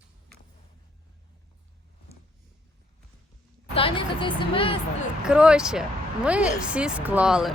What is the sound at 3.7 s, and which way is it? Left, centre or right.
A woman's voice, centre.